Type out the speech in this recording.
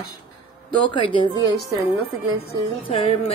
Doğu Karadeniz'i geliştirelim. Nasıl geliştirelim? Tarım.